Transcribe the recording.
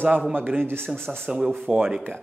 Causava uma grande sensação eufórica.